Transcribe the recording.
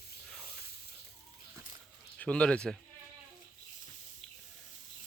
সুন্দর হয়েছে।